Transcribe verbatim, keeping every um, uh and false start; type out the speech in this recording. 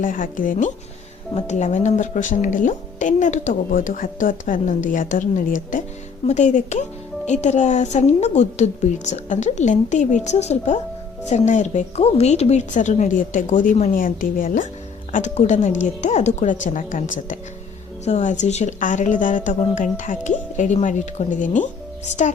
ಹಾಕಿದ್ದೀನಿ. ಮತ್ತು eleven number crochet needle ten ಆದ್ರೂ ತೊಗೋಬೋದು, ಹತ್ತು ಅಥವಾ ಹನ್ನೊಂದು ಯಾವ್ದಾದ್ರು ನಡೆಯುತ್ತೆ. ಮತ್ತು ಇದಕ್ಕೆ ಈ ಥರ ಸಣ್ಣ ಉದ್ದದ ಬೀಡ್ಸು, ಅಂದರೆ ಲೆಂತಿ ಬೀಡ್ಸು ಸ್ವಲ್ಪ ಸಣ್ಣ ಇರಬೇಕು. ವೀಟ್ ಬೀಡ್ಸಾದ್ರು ನಡೆಯುತ್ತೆ, ಗೋಧಿ ಮಣಿ ಅಂತೀವಿ ಅಲ್ಲ, ಅದು ಕೂಡ ನಡೆಯುತ್ತೆ, ಅದು ಕೂಡ ಚೆನ್ನಾಗಿ ಕಾಣಿಸುತ್ತೆ. So as usual ಆರೆಳೆ ದಾರ ತೊಗೊಂಡು ಗಂಟು ಹಾಕಿ ರೆಡಿ ಮಾಡಿ ಇಟ್ಕೊಂಡಿದ್ದೀನಿ. ಸ್ಟಾರ್ಟ್.